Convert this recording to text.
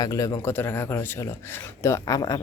লাগলো এবং কত টাকা খরচ হলো। তো।